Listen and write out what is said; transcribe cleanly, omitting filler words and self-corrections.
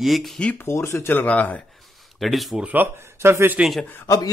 एक ही फोर्स चल रहा है, that is force of surface tension. अब।